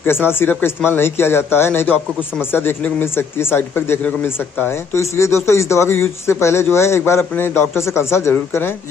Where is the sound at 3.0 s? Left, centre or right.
Left.